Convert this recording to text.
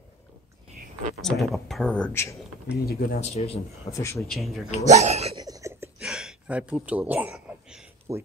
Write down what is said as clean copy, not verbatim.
Some type of purge. We need to go downstairs and officially change our drawers. I pooped a little. Holy.